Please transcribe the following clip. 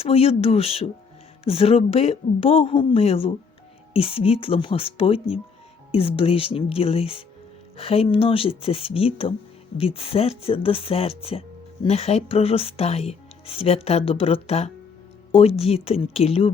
Свою душу зроби Богу милу і світлом Господнім, і з ближнім ділись. Хай множиться світом від серця до серця, нехай проростає свята доброта. О, дітоньки любі!